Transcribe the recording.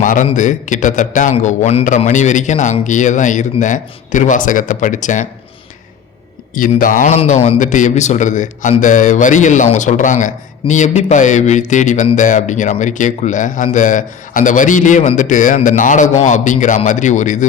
மறந்து கிட்டத்தட்ட அங்கே 1:30 மணி வரைக்கும் நான் அங்கேயே தான் இருந்தேன். திருவாசகத்தை படித்தேன். இந்த ஆனந்தம் வந்துட்டு எப்படி சொல்கிறது, அந்த வரிகள் அவங்க சொல்கிறாங்க, நீ எப்படிப்பா தேடி வந்த அப்படிங்கிற மாதிரி கேட்குள்ள அந்த அந்த வரியிலேயே வந்துட்டு அந்த நாடகம் அப்படிங்கிற மாதிரி ஒரு இது.